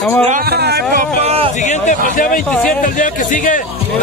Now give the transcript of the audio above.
Ay, papá. Siguiente, pues día 27, el día que sigue.